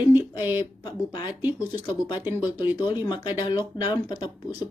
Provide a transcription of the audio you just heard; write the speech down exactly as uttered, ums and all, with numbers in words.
Di eh, Pak Bupati khusus Kabupaten Botoli-Toli maka dah lockdown patappu.